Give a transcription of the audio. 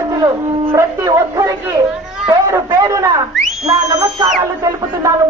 ప్రతి ఒక్కరికి పేరు పేరున నా నమస్కారాలు తెలుపుతున్నాను.